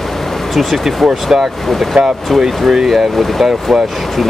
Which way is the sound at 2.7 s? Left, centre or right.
Centre.